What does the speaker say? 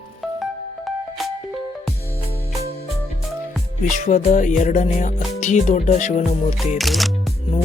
ವಿಶ್ವದ ಎರಡನೆಯ ಅತಿ ದೊಡ್ಡ ಶಿವನ ಮೂರ್ತಿ ಇದು.